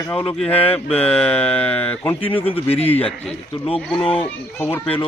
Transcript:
দেখা হলো কি হ্যাঁ, কন্টিনিউ কিন্তু বেরিয়ে যাচ্ছে। তো লোকগুলো খবর পেলো।